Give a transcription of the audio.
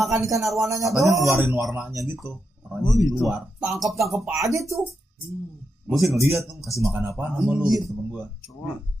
Makan ikan arwananya doang. Katanya ngeluarin warnanya gitu. Warnanya jadi Oh gitu. keluar. Tangkap-tangkap aja tuh. Gue sih ngeliat tuh kasih makan apaan sama lu gitu Anjir. temen gue. Ini Coba.